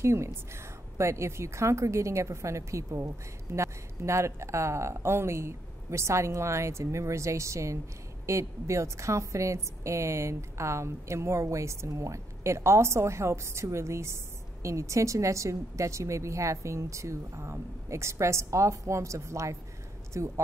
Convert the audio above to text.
Humans. But if you conquer getting up in front of people, not only reciting lines and memorization, it builds confidence and in more ways than one. It also helps to release any tension that you may be having, to express all forms of life through.